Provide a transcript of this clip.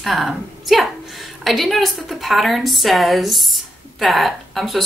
So yeah, I did notice that the pattern says that I'm supposed